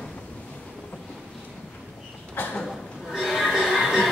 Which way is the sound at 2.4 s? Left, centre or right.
Left.